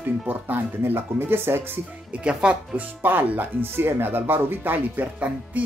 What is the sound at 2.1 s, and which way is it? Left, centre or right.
Speech, right.